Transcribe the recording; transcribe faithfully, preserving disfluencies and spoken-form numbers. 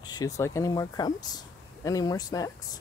She's like, any more crumbs? Any more snacks?